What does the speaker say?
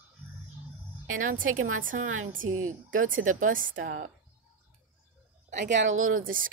And I'm taking my time to go to the bus stop. I got a little discouraged.